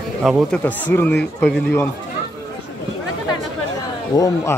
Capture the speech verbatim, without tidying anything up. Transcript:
А вот это сырный павильон. Ом, а,